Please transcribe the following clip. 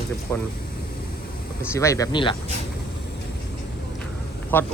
30 คนก็สิไว้แบบนี้ล่ะ พอ